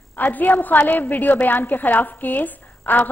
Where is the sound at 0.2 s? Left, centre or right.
Left.